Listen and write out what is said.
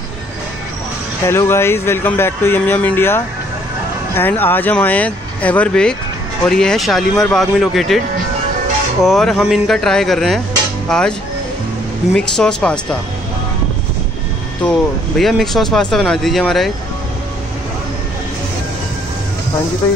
Hello guys, welcome back to Yum Yum India. And आज हम आए हैं एवर बेक और ये है शालीमार बाग में लोकेटेड, और हम इनका ट्राई कर रहे हैं आज mix sauce pasta. तो भैया mix sauce pasta बना दीजिए हमारा एक। हाँ जी, तो।